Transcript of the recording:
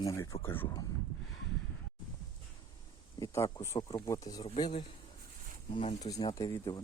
І покажу вам. І так, кусок роботи зробили. Моменту зняти відео.